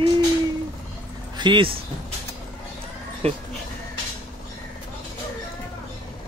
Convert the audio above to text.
Fees.